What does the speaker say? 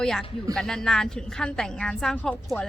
อยากอยู่กันนานๆ ถึงขั้นแต่งงานสร้างครอบครัว